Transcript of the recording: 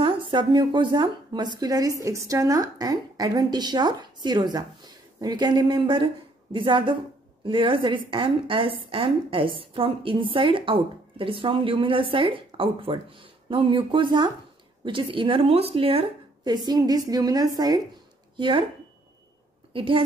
Submucosa, muscularis externa and adventitia or serosa. Now you can remember these are the layers, that is MSMS, from inside out, that is from luminal side outward. Now mucosa, which is innermost layer facing this luminal side, here it has